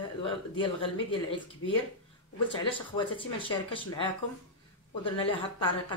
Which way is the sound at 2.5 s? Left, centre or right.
Centre.